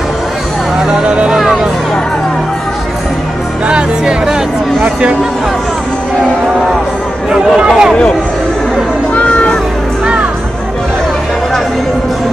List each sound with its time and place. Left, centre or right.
0.8 s speech: centre
1.4 s music: centre
3.6 s music: centre
7.2 s speech: centre
9.1 s music: left